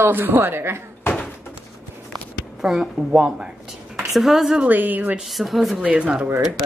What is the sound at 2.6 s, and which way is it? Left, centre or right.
A woman's voice, centre.